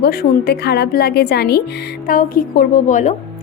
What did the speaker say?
শুনতে খারাপ লাগে জানি, তাও কি করব বলো।